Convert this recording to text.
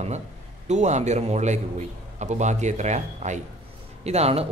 വന്ന് 2 ആംബിയർ മുകളിലേക്ക് പോയി. അപ്പോൾ ബാക്കി എത്രയാ? ഐ. ഇതാണ്.